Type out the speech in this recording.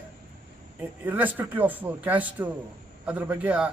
Irrespective of caste ಅದ್ರ ಬಗ್ಗೆ.